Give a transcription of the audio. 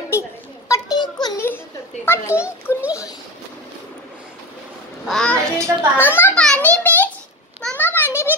पट्टी कुली पट्टी कुली। मम्मा पानी पी, मम्मा पानी पी।